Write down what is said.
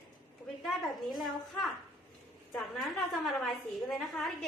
ครูบิ๊กได้แบบนี้แล้วค่ะ จากนั้นเราจะมาระบายสีกันเลยนะคะเ